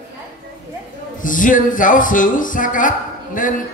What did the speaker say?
Duyên giáo xứ Xa Cát nên.